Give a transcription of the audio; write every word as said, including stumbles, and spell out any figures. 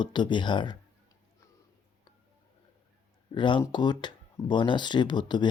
বৌদ্ধবিহার, রাংকুট বনাশ্রী বৌদ্ধবিহার।